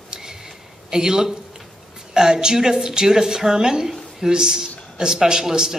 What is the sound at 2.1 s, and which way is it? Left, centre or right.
A man's voice, right.